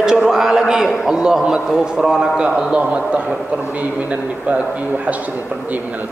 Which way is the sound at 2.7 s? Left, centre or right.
Right.